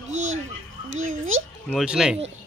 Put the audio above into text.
మొలిచినాయి.